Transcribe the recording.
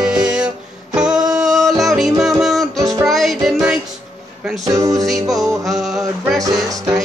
Oh, Lordy mama, those Friday nights when Susie wore her dresses tight.